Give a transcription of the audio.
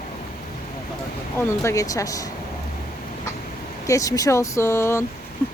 Onun da geçer. Geçmiş olsun.